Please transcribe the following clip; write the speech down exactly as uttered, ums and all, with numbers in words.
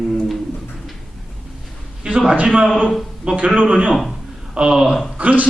그래서 마지막으로 뭐 결론은요. 어, 그렇지.